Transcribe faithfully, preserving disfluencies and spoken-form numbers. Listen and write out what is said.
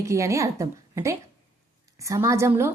అని అర్థం. అంటే సమాజంలో.